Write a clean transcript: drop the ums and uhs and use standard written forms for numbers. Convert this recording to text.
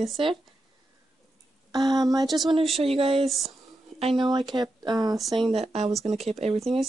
Ser. I just wanted to show you guys. I know I kept saying that I was going to keep everything.